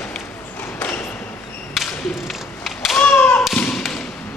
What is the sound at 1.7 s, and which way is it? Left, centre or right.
Whip, centre.